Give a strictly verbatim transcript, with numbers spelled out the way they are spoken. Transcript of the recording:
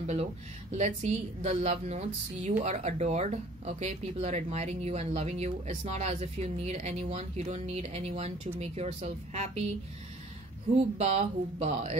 Below. Let's see the love notes. You are adored, okay? People are admiring you and loving you. It's not as if you need anyone. You don't need anyone to make yourself happy. Hubba hubba.